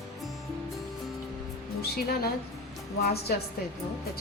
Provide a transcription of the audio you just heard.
मुशीला ना वास जास्त येतो.